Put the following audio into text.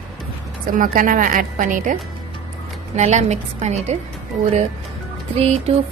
so மக்கானாவை add பண்ணிவிட்டு நல்லா mix பண்ணிவிட்டு ஒரு 3 to